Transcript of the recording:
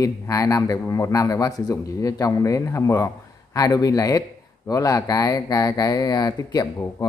2 năm thì 1 năm thì bác sử dụng chỉ trong đến hai đôi pin là hết. Đó là cái tiết kiệm của.